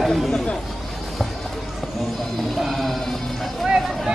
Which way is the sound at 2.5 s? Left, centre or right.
Centre.